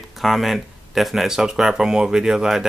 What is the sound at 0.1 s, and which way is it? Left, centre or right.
Speech, centre.